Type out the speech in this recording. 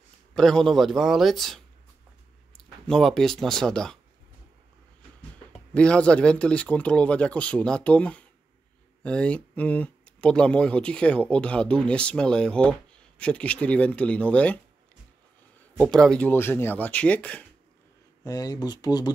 Prehonovať válec, nová piestna sada. Vyhádzať ventily, skontrolovať, ako sú na tom. Hej, podľa môjho tichého odhadu, nesmelého, všetky 4 ventily nové. Opraviť uloženia vačiek. Hej, plus bude